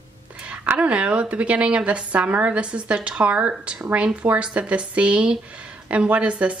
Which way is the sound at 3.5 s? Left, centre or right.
Right.